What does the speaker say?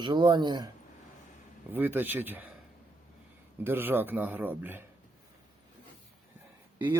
Желание выточить держак на граблі. І